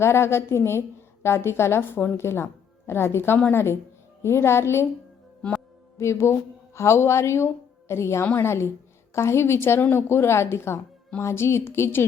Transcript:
रागारागात तिने राधिकाला फोन केला. राधिका म्हणाली, "Hey darling, Bebo, how are you?" Riya म्हणाली, काही विचारू नको राधिका, माझी इतकी चिड.